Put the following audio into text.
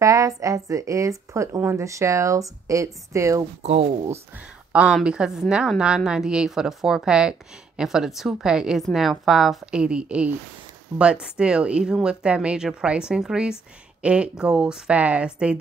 Fast as it is put on the shelves, it still goes. Because it's now $9.98 for the 4-pack, and for the 2-pack it's now $5.88. But still, even with that major price increase, it goes fast. They